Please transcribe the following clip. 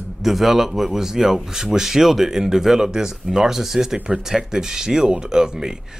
Developed what was, you know, was shielded and developed this narcissistic protective shield of me.